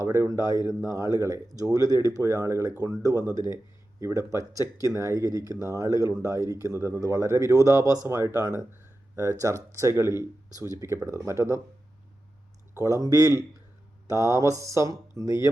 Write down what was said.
അവിടെ ഉണ്ടായിരുന്ന ആളുകളെ, ജോലി തേടിപ്പോയ ആളുകളെ കൊണ്ടുവന്നതിനെ ഇവിടെ പച്ചയ്ക്ക് ന്യായീകരിക്കുന്ന ആളുകളുണ്ടായിരിക്കുന്നത് എന്നത് വളരെ വിരോധാഭാസമായിട്ടാണ് ചർച്ചകളിൽ സൂചിപ്പിക്കപ്പെടുന്നത്. മറ്റൊന്ന്, കൊളംബിയയിൽ താമസം.